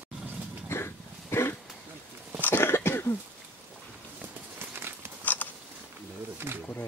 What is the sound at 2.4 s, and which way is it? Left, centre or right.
Cough, left.